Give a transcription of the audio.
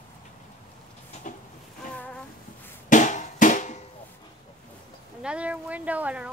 Another window, I don't know.